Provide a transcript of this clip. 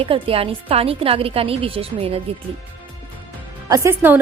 कार्यकर्ते आणि स्थानिक नागरिकांनी विशेष मेहनत घेतली. असेच.